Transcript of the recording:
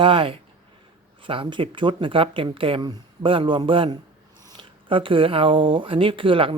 ได้ 30 ชุดนะครับ เต็มๆเบิ้ลรวมเบิ้ล ก็คือเอาอันนี้คือหลัก